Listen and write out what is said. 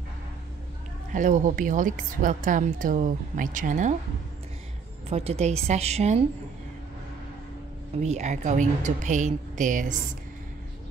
Hello Hobbyholics, welcome to my channel. For today's session, we are going to paint this.